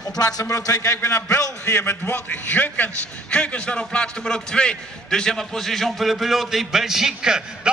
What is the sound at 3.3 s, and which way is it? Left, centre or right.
A man's voice, left.